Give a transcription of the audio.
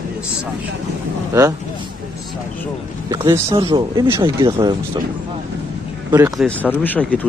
Ha? Yeqḍa-yi ssarju. I mic ɣa yegg a xuya Muṣṭafa? Mara yeqḍa-yi ssarju, mic ɣa yegg?